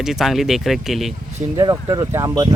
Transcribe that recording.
चांगली देखरेख केली? शिंदे डॉक्टर होते अंबरनाथ.